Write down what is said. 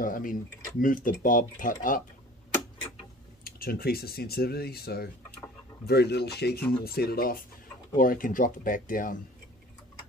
I mean, move the bob part up to increase the sensitivity, so very little shaking will set it off, or I can drop it back down.